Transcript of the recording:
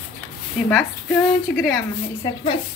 Tem bastante grama. Isso aqui vai